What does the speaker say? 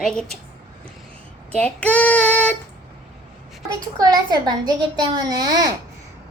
알겠죠? 이제 끝! 초콜릿을 만들기 때문에.